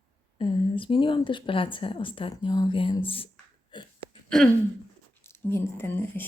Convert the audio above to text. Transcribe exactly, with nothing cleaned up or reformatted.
Zmieniłam też pracę ostatnio, więc, więc ten